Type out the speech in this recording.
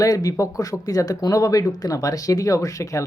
বিপক্ষ শক্তি যাতে কোনোভাবেই ঢুকতে না পারে সেদিকে অবশ্যই খেয়াল।